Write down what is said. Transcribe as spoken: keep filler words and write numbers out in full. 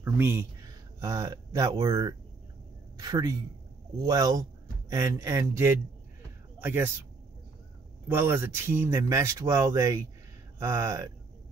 Or me, uh, that were pretty well and, and did, I guess, well as a team. They meshed well. They, uh,